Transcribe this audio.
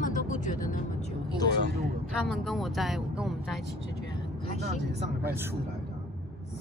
们都不觉得那么久，对啊。他们跟我们在一起就觉得很开心。大姐上礼拜出来的啊。